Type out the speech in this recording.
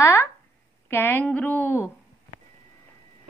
kangaroo.